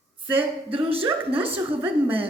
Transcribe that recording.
Це дружок нашого ведмедика.